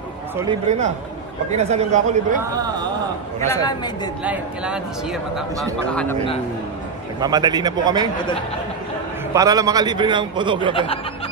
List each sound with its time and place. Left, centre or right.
0.4 s speech: centre
3.3 s speech: centre
4.2 s a man's voice: centre
7.2 s a man's voice: centre
9.3 s a man's voice: centre
10.7 s speech: centre